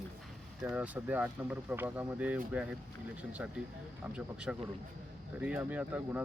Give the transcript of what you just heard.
त्या सध्या 8 नंबर प्रभागामध्ये उभे आहेत इलेक्शनसाठी आमच्या पक्षाकडून. तरी आम्ही आता गुन्हा.